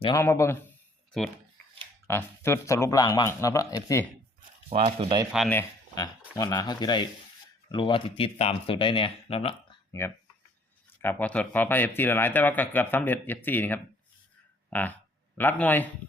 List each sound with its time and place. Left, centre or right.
0.0 s speech: centre
2.0 s speech: centre
4.7 s speech: right
5.3 s speech: centre